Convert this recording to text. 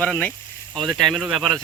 করার নাই, আমাদের টাইমেরও ব্যাপার আছে।